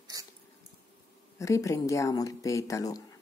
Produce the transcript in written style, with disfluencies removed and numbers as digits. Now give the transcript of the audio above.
Riprendiamo il petalo.